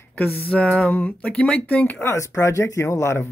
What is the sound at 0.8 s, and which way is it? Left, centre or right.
Speech, left.